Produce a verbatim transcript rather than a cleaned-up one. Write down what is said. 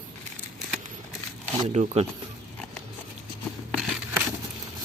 เดี๋ยวดูก่อน